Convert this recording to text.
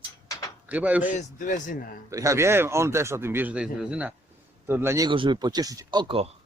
Chyba już. To jest drezyna. Ja wiem, on też o tym wie, że to jest drezyna. To dla niego, żeby pocieszyć oko.